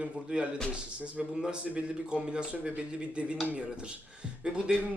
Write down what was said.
Vurduğu yerleri değiştirirsiniz ve bunlar size belli bir kombinasyon ve belli bir devinim yaratır. Ve bu devinim